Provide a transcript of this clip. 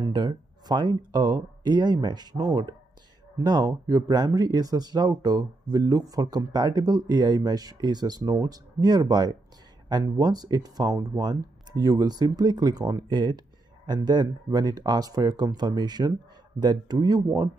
Under Find a AiMesh node. Now your primary ASUS router will look for compatible AiMesh ASUS nodes nearby, and once it found one, you will simply click on it, and then when it asks for your confirmation that do you want